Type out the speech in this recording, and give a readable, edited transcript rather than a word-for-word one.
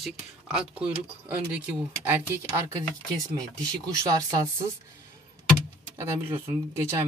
At kuyruk, öndeki bu erkek, arkadaki kesme dişi kuşlar satsız. Zaten biliyorsun geçen.